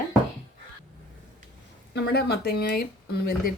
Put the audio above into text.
നമ്മുടെ മത്തങ്ങയും ഒന്ന് വെന്തിട്ട്.